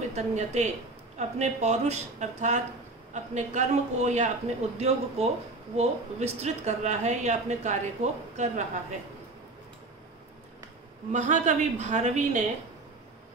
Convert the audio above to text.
वितन्यते, अपने पौरुष अर्थात अपने कर्म को या अपने उद्योग को वो विस्तृत कर रहा है या अपने कार्य को कर रहा है। महाकवि भारवि ने।